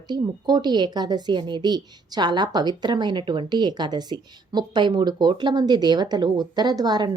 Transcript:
ముక్కోటి ఏకాదశి అనేది చాలా పవిత్రమైనటువంటి ఏకాదశి. 33 కోట్ల మంది దేవతలు ఉత్తర ద్వారం.